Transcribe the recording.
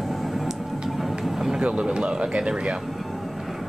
I'm gonna go a little bit low. Okay, there we go.